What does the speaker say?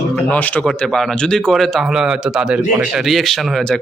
নষ্ট করতে পারে না। যদি করে তাহলে হয়তো তাদের অনেকটা রিয়েকশন হয়ে যায়।